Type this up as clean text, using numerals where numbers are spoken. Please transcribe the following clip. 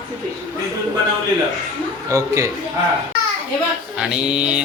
तेथून बनवलेलं. ओके. हा. आणि.